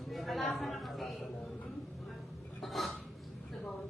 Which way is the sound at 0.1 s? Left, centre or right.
Centre.